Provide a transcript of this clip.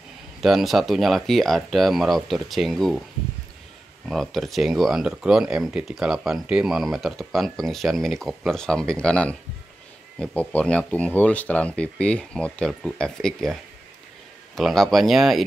Dan satunya lagi ada Marauder Django. Marauder Django Underground MD38D, manometer depan, pengisian mini coupler samping kanan. Ini popornya tumhole, setelan pipi, model Blue FX ya. Kelengkapannya ini.